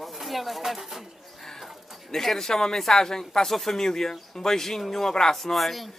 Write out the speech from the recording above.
Eu quero deixar uma mensagem para a sua família, um beijinho e um abraço, não é? Sim.